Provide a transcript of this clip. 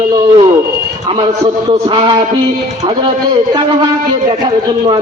আমার ছোট্ট সাহাবী হযরতে তালহাকে দেখার জন্য।